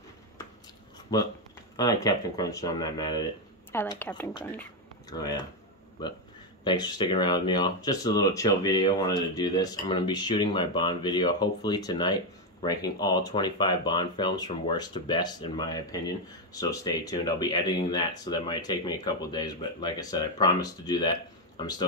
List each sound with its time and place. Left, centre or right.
1.1 s speech: centre